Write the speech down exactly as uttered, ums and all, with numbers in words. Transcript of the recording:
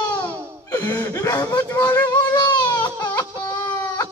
रहमत वाले मौला।